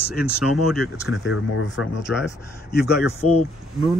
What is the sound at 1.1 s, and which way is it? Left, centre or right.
Speech, left.